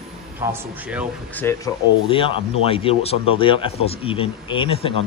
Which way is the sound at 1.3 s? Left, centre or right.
Centre.